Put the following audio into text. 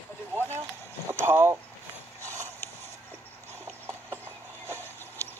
I do what now? A